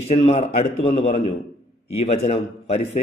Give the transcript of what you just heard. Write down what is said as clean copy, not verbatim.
ശിഷ്യന്മാർ അടുത്തുവന്ന് പറഞ്ഞു, ഈ വചനം.